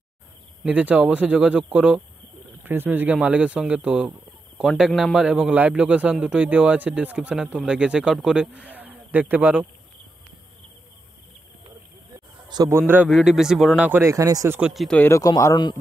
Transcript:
নিতে চাও অবশ্যই যোগাযোগ করো প্রিন্স মিউজিকের মালিকের সঙ্গে। তো কন্ট্যাক্ট নাম্বার এবং লাইভ লোকেশান দুটোই দেওয়া আছে ডিসক্রিপশানে, তোমরা গিয়ে চেক আউট করে দেখতে পারো। সো বন্ধুরা, ভিডিওটি বেশি বড় না করে এখানেই শেষ করছি। তো এরকম আরও।